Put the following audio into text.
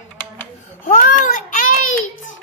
Hole 8.